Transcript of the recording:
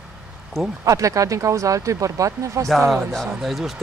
Cum? A plecat din cauza altui bărbat nevasta lui? Da, da, dar dus.